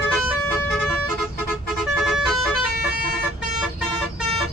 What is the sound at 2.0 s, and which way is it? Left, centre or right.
Vehicle horn, centre.